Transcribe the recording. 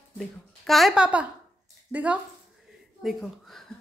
देखो कहाँ है पापा, दिखाओ, देखो।